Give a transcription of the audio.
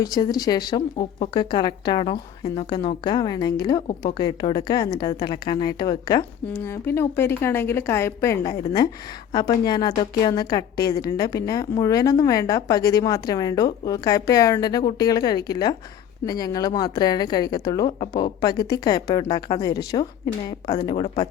ഒഴിച്ചതിന് ശേഷം ഉപ്പൊക്കെ കറക്റ്റാണോ എന്നൊക്കെ നോക്കുക. വേണമെങ്കിൽ ഉപ്പൊക്കെ ഇട്ട് കൊടുക്കുക. എന്നിട്ട് അത് തിളക്കാനായിട്ട് വെക്കുക. പിന്നെ ഉപ്പേരിക്കാണെങ്കിൽ കയ്പ ഉണ്ടായിരുന്നു. അപ്പം ഞാൻ അതൊക്കെ ഒന്ന് കട്ട് ചെയ്തിട്ടുണ്ട്. പിന്നെ മുഴുവനൊന്നും വേണ്ട, പകുതി മാത്രമേ വേണ്ടൂ. കയ്പ ആയതുകൊണ്ട് തന്നെ കുട്ടികൾ കഴിക്കില്ല, പിന്നെ ഞങ്ങൾ മാത്രമേ കഴിക്കത്തുള്ളൂ. അപ്പോൾ പകുതി കയ്പ ഉണ്ടാക്കാമെന്ന് വിചാരിച്ചു. പിന്നെ അതിന്റെ കൂടെ